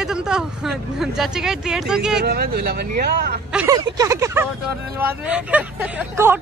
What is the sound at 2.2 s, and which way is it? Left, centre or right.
Speech, right.